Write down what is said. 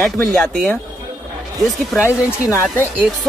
Mat मिल जाती है, जो इसकी प्राइस रेंज की नात है। एक